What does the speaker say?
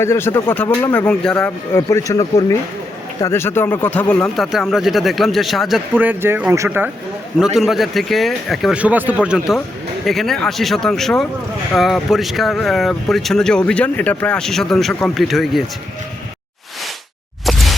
বাজারের সাথে কথা বললাম এবং যারা পরিচ্ছন্ন কর্মী তাদের সাথেও আমরা কথা বললাম। তাতে আমরা যেটা দেখলাম যে শাহজাদপুরের যে অংশটা নতুন বাজার থেকে একেবারে সুবাস্তু পর্যন্ত এখানে 80% পরিষ্কার পরিচ্ছন্ন যে অভিযান, এটা প্রায় 80% কমপ্লিট হয়ে গিয়েছে।